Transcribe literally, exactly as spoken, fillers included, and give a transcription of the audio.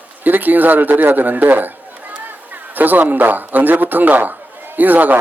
이렇게 인사를 드려야 되는데 죄송합니다. 언제부턴가 인사가.